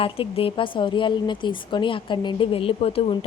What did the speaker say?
కార్తిక్ దీప శౌర్యాలను తీసుకొని అక్కడి నుండి వెళ్ళిపోతూ ఉంటాడు.